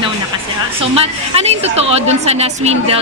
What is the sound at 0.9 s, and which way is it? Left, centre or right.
A woman's voice, centre.